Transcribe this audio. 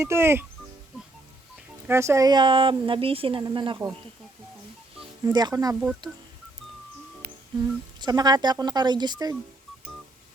Ito eh. Kaso ay nabisi na naman ako. Hindi ako naboto. Sa Makati ako naka-registered.